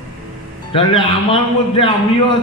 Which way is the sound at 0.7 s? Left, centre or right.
Centre.